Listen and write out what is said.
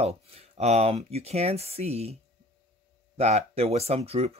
You can see that there was some droop.